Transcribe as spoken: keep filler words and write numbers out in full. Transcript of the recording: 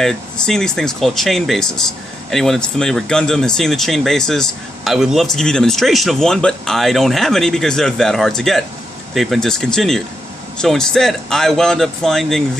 I had seen these things called chain bases. Anyone that's familiar with Gundam has seen the chain bases. I would love to give you a demonstration of one, but I don't have any because they're that hard to get. They've been discontinued. So instead, I wound up finding